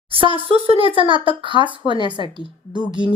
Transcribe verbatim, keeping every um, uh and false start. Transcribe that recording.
सासू सुनेचं नातं खास होण्यासाठी दोघींनी.